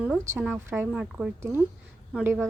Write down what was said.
ಚೆನ್ನಾಗಿ ಫ್ರೈ ಮಾಡ್ಕೊಳ್ತೀನಿ. ನೋಡಿ, ಇವಾಗ.